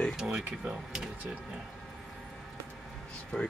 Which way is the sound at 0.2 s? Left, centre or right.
Centre.